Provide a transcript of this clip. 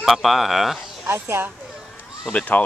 Papa, huh? A little bit taller.